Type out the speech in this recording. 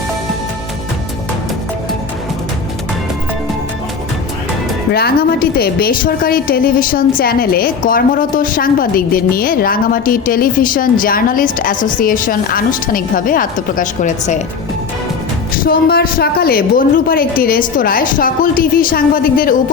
রাঙামাটিতে বেসরকারি টেলিভিশন চ্যানেলে কর্মরত সাংবাদিকদের নিয়ে রাঙামাটি television journalist association আনুষ্ঠানিকভাবে আত্মপ্রকাশ করেছে। সোমবার সকালে বনরূপার একটি রেস্তোরাঁয় সকল টিভি সাংবাদিকদের।